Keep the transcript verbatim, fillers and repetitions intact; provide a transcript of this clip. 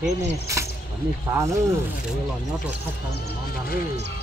Thế này, còn này xa nữa, để lo nhớ cho khách hàng của nó ra.